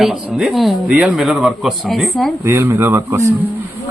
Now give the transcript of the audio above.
వస్తుంది. Real mirror work వస్తుంది. Yes, sir. Real mirror work వస్తుంది.